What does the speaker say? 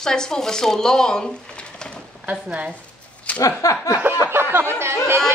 Size 4 for so long. That's nice.